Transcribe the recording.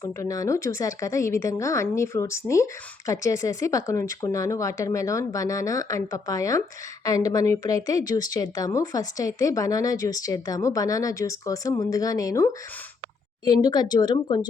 చేసుకుంటున్నాను. చూసారు కదా, ఈ విధంగా అన్ని ఫ్రూట్స్ని కట్ చేసేసి పక్కన ఉంచుకున్నాను. Watermelon, banana and papaya. And మనం ఇప్పుడైతే జ్యూస్ చేద్దాము. ఫస్ట్ అయితే బనానా జ్యూస్ చేద్దాము. బనానా జ్యూస్ కోసం ముందుగా నేను ఎండు ఖర్జూరం కొంచెం.